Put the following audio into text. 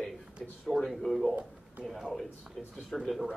It's stored in Google, you know, it's distributed around.